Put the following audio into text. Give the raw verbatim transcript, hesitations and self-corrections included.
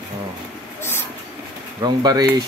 Oh. Wrong variation.